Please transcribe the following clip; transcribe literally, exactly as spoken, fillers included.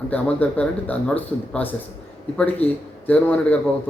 అంటే అమలు జరిపారంటే దాన్ని నడుస్తుంది ప్రాసెస్. ఇప్పటికీ జగన్మోహన్ రెడ్డి గారి ప్రభుత్వం.